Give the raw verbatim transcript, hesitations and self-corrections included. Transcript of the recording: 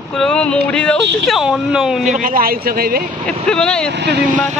ମୁଢି ଦଉଛି, ସେ ଅନଉନି। ଖାଲି ଆଇଁଷ ଖାଇବେ। ଏତେ ମାନେ ଏତେ ଦିମାଗ।